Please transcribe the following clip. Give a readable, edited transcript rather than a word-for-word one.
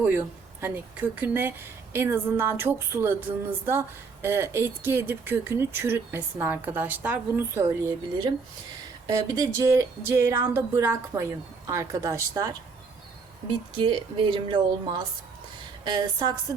Koyun. Hani köküne en azından çok suladığınızda etki edip kökünü çürütmesin arkadaşlar. Bunu söyleyebilirim. Bir de ceyranda bırakmayın arkadaşlar. Bitki verimli olmaz. Saksı.